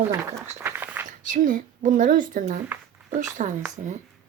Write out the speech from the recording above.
Oldu arkadaşlar. Şimdi bunların üstünden 3 tanesini.